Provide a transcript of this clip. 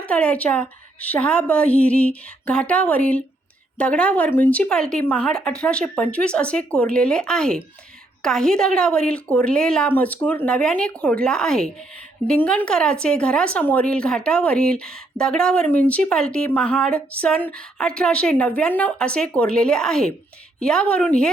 तळ्याच्या शहाबहिरी घाटावरील दगडावर म्युनिसिपालिटी महाड 1825 असे कोरलेले आहे. काही दगडावरील कोरलेला मजकूर नव्याने खोडला आहे. डिंगणकराचे घरासमोरील घाटावरील दगडावर म्युनिसिपालिटी महाड सन 1899 असे कोरलेले आहे. यावरून हे.